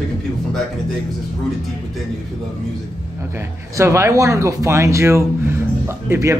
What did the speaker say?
And people from back in the day, because it's rooted deep within you if you love music. Okay. So if I wanted to go find you, if you have